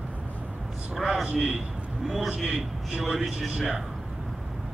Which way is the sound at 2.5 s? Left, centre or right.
Centre.